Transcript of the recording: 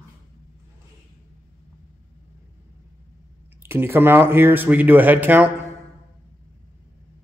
Can you come out here so we can do a head count?